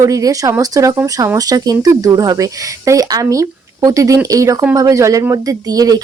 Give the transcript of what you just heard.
শরীরে সমস্ত রকম সমস্যা কিন্তু দূর হবে। তাই আমি প্রতিদিন এই রকমভাবে জলের মধ্যে দিয়ে রেখে।